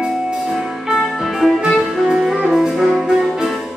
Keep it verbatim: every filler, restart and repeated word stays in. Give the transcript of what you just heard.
(no speech)